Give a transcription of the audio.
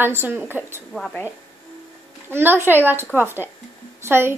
And some cooked rabbit. And I'll show you how to craft it. So